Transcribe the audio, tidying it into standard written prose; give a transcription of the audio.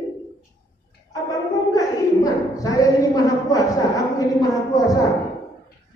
Apa engkau enggak iman? Saya ini maha kuasa, aku ini maha kuasa.